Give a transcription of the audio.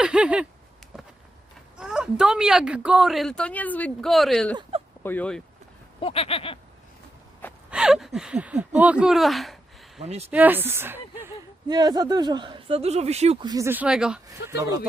Dom jak goryl, to niezły goryl. Oj, oj. O kurwa. Jezus. Nie, za dużo wysiłku fizycznego. Dobra, to.